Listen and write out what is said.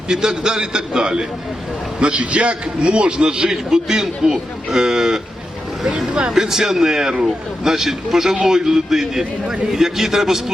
І так далі, і так далі. Значить, як можна жити в будинку пенсіонеру, значить, пожилої людині, якій треба спуститися?